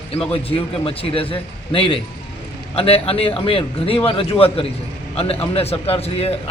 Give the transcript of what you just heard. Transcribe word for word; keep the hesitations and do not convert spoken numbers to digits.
એમાં કોઈ જીવ કે મચ્છી રહેશે નહીં રહે. અને આની અમે ઘણીવાર રજૂઆત કરી છે અને અમને સરકારશ્રીએ.